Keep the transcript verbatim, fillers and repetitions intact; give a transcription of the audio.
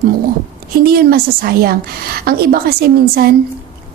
mo, hindi yun masasayang. Ang iba kasi minsan,